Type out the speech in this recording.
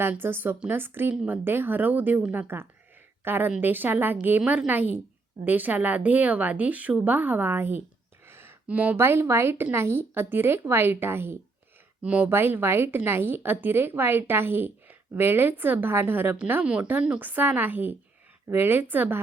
मुलांचं स्वप्न स्क्रीनमध्ये हरवू देऊ नका, कारण देशाला गेमर नाही, देशाला ध्येयवादी शोभा हवा आहे. मोबाईल वाईट नाही, अतिरेक वाईट आहे. मोबाईल वाईट नाही, अतिरेक वाईट आहे. वेळेचं भान हरपणं मोठं नुकसान आहे. वेळेचं भान.